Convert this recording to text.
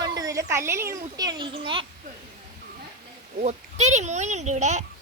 ഉണ്ട് ഇതില് കല്ലിൽ ഇങ്ങനെ മുട്ടിയാണ് ഇരിക്കുന്നത്. ഒത്തിരി മീനുണ്ട് ഇവിടെ.